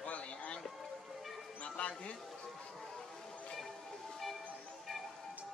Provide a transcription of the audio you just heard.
Ôi, anh. Mà trang thế.